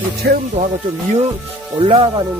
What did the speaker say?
체험도 하고 좀 올라가는.